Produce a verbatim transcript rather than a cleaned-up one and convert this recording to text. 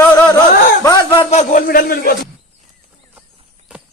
और और और बस बस बस गोल्ड मेडल मिल गया।